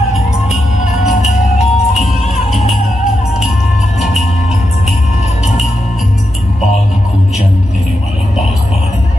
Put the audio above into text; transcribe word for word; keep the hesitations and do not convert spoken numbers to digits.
बाग को जन्म देने वाला बागबान।